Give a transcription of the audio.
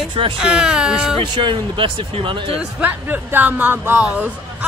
Terrestrial. We should be showing them the best of humanity. Just sweat drip down my balls.